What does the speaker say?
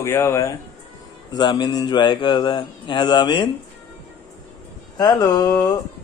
गया हुआ है। जामिन एंजॉय कर रहा है। जामिन हेलो।